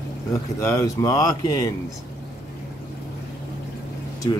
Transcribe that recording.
Look at those markings. Do